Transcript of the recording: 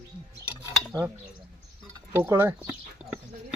हा, पोकळ आहे.